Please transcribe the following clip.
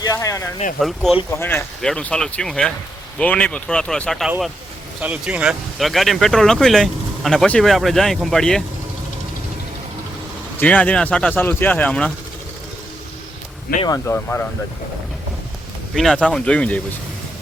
ગયા હે અને એને હલકો હલકો હે ને રેડું ચાલુ થયું હે, બહુ નહીં પણ થોડા થોડા સાટા આવવા ચાલુ થયું હે. તો ગાડીમાં પેટ્રોલ નખવી લઈ અને પછી ભાઈ આપણે જાય ખંભાળીએ. ઝીણા ઝીણા સાટા ચાલુ થયા છે હમણાં, નહીં વાંધો આવે મારા અંદાજ. ભીના થાહું જોયું જાય પછી.